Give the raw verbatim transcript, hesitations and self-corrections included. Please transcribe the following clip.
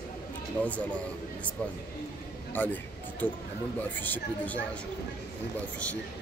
Naozala l'Espagne. Allez, kitoko. Namoni baaffiche mpe déjà, je crois namoni baaffiche.